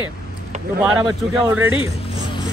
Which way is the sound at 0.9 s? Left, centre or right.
Centre.